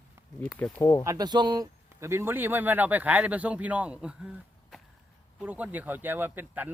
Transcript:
วิทย์กับโค อันไปส่งกบินบุรีไม่แม่นเอาไปขายเลยไปส่งพี่น้อง ผู้ทุกคนจะเข้าใจว่าเป็นตัน